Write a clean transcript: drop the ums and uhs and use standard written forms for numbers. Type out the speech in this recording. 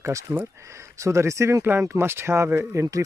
Customer. So the receiving plant must have an entry.